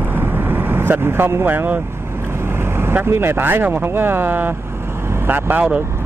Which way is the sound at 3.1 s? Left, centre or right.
Right.